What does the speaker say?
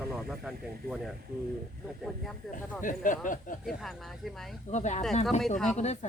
ลอดว่าการแต่งตัวเนี่ยคือ ลุงพลย้ำเตือนตลอดเลยเหรอที่ผ่านมาใช่ไหม ก็ไปอาบน้ำแต่งตัวแม่ก็ได้